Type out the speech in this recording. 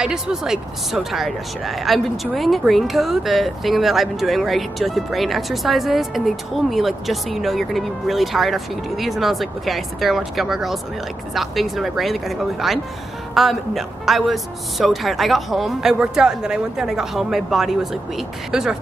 I just was like so tired yesterday. I've been doing BrainCode, the thing that I've been doing where I do like the brain exercises, and they told me like, just so you know, you're gonna be really tired after you do these. And I was like, okay, I sit there and watch Gilmore Girls and they like zap things into my brain, like I think I'll be fine. No, I was so tired. I got home, I worked out, and then I went there and I got home, my body was like weak. It was rough.